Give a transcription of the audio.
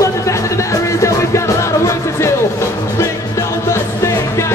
But the fact of the matter is that we've got a lot of work to do. Make no mistake, I